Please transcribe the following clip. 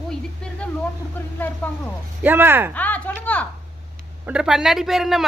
ஓ, இதுக்கு பேர் தான் லோன் கொடுக்குறவங்களா இருப்பாங்களோ? ஏமா? ஆ, சொல்லுங்க. உன்ற பண்ணாடி பேர் என்னம்மா?